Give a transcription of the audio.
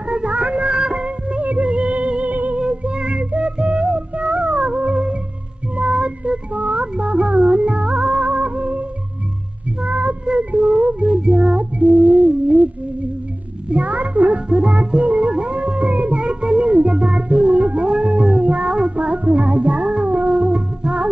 खजाना है। मेरी जिंदगी क्या है, मौत का बहाना है, सांस डूब जाती है। रात मुस्कुराती है, धड़कनें जगाती है, आओ पास आ जाओ। आओ।